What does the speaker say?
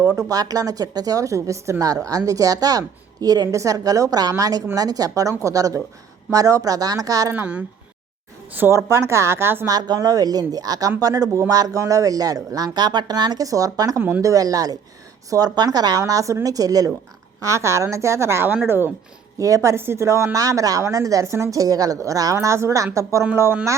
లోటుపాట్లను చిట్టచివర చూపిస్తున్నారు. అందుచేత ఈ రెండు సర్గలు ప్రామాణికములని చెప్పడం కుదరదు. మరో ప్రధాన కారణం, శూర్పణఖ ఆకాశ మార్గంలో వెళ్ళింది. అకంపనుడు భూమార్గంలో వెళ్ళాడు. లంకాపట్టణానికి శూర్పణఖ ముందు వెళ్ళాలి. శూర్పణఖ రావణాసురుని చెల్లెలు. ఆ కారణం చేత రావణుడు ఏ పరిస్థితిలో ఉన్నా ఆమె రావణుని దర్శనం చేయగలదు. రావణాసురుడు అంతఃపురంలో ఉన్నా.